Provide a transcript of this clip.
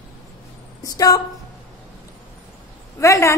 Stop. Well done.